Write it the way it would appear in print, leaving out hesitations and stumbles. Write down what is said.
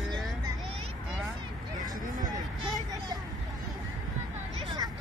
Ha? Yaxshi demadi.